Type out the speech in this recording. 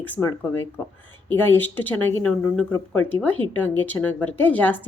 Mix ಮಾಡ್ಕೋಬೇಕು. ಈಗ ಎಷ್ಟು ಚೆನ್ನಾಗಿ ನಾವು ನುಣ್ಣಗೆ ರುಬ್ಕೊಳ್ತೀವೋ ಹಿಟ್ಟು ಹಂಗೆ ಚೆನ್ನಾಗಿ ಬರುತ್ತೆ. ಜಾಸ್ತಿ.